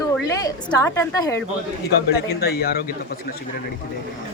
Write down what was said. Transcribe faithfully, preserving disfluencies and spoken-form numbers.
ಒಳ್ಳೆ ಸ್ಟಾರ್ಟ್ ಅಂತ ಹೇಳ್ಬೋದು. ಈಗ ಬೆಳಗ್ಗಿಂದ ಈ ಆರೋಗ್ಯ ತಪಾಸಣಾ ಶಿಬಿರ ನಡೀತಿದೆ.